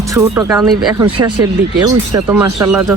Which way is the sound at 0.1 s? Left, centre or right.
Centre.